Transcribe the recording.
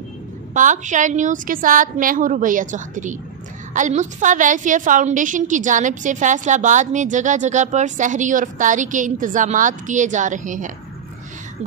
पाक shine news के साथ मैं हूँ रुबैया चौधरी। अल मुस्तफ़ा वेलफेयर फाउंडेशन की जानिब से फैसलाबाद में जगह जगह पर सहरी और अफ्तारी के इंतजामात किए जा रहे हैं।